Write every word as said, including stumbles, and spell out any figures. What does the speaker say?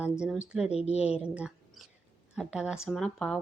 அஞ்சு நிமிஷத்தில் ரெடி ஆயிருங்க. அட்டகாசமான பாவ.